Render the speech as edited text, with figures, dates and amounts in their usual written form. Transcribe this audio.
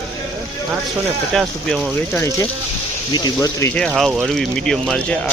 850 રૂપિયામાં વેચાણી છે. બીટી 32 છે, હાવ હળવી મીડિયમ માલ છે.